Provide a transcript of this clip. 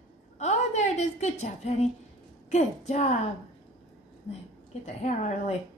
Oh, there it is. Good job, Penny. Good job. Get the hair out of the way.